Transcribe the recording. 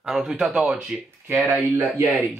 Hanno twittato oggi, che era il ieri,